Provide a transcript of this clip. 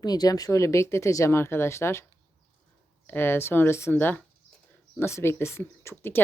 Yapmayacağım. Şöyle bekleteceğim arkadaşlar. Sonrasında nasıl beklesin? Çok diken.